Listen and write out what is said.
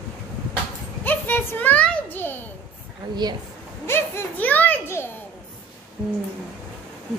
This is my jeans. Yes. This is your jeans.